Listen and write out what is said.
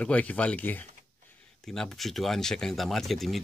Έχει βάλει και την άποψη του Άννης, έκανε τα μάτια, τη μύτη.